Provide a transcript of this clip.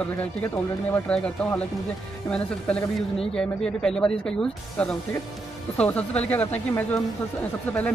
रखा है, ठीक है। तो ऑलरेडी मैं एक बार ट्राई करता हूँ, हालांकि मैंने इससे पहले कभी यूज़ नहीं किया है, मैं भी अभी पहली बार इसका यूज़ कर रहा हूँ, ठीक है। तो सबसे पहले क्या करते हैं कि मैं जो सबसे पहले।